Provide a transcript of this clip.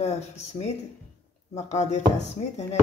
في السميد، مقادير تاع السميد. هنا.